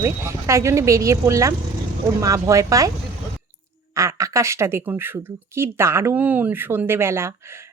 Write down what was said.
তাই জন্য বেরিয়ে পড়লাম। ওর মা ভয় পায়। আর আকাশটা দেখুন শুধু, কি দারুণ সন্ধেবেলা।